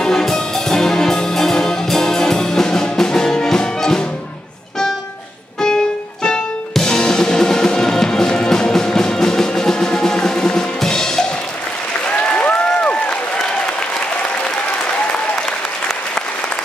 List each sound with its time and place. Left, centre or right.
0.0 s music: centre
6.7 s music: centre
12.2 s applause: left